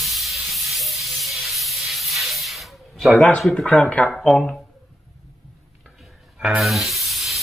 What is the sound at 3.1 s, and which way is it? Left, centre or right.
Speech, left.